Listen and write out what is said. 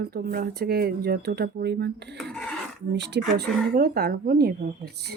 তোমরা হচ্ছে গিয়ে যতটা পরিমাণ মিষ্টি পছন্দ করো তার উপর নির্ভর করছে।